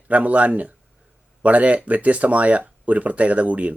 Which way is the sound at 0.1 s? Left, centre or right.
Right.